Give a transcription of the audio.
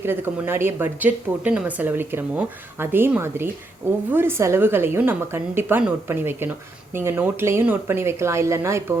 முன்னாடியே பட்ஜெட் போட்டு நம்ம செலவழிக்கிறோமோ, அதே மாதிரி ஒவ்வொரு செலவுகளையும் நம்ம கண்டிப்பாக நோட் பண்ணி வைக்கணும். நீங்கள் நோட்லேயும் நோட் பண்ணி வைக்கலாம். இல்லைன்னா இப்போ.